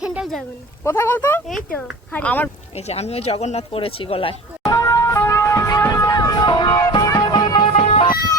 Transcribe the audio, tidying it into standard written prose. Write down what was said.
এখানটাও যাবো না। কোথায় বলতো? এই তো। আমার এই যে আমিও জগন্নাথ পড়েছি গলায়।